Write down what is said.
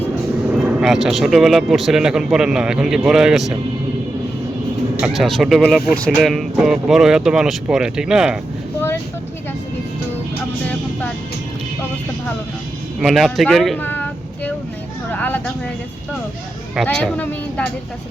আচ্ছা, ছোটবেলা পড়ছিলেন, এখন পড়েন না, এখন কি বড় হয়ে গেছেন? আচ্ছা, ছোটবেলা পড়ছিলেন তো বড় হয়ে তো মানুষ পড়ে, ঠিক না? পরে তো ঠিক আছে, কিন্তু আমাদের এখন তো আর্থিক অবস্থা ভালো না। মানে আর্থিকের বাবা মা কেউ নেই, ধরো আলাদা হয়ে গেছে তো, তাই এখন আমি দাদির কাছে।